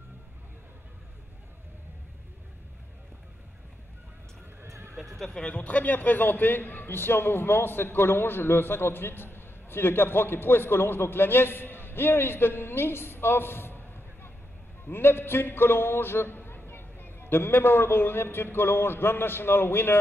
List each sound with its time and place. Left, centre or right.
4.6 s neigh: right
5.4 s a man's voice: left